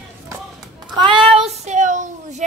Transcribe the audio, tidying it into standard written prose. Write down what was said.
Qual é o seu